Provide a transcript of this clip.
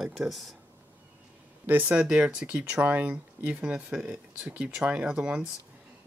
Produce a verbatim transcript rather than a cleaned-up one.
Like this. They said there to keep trying, even if it, to keep trying other ones.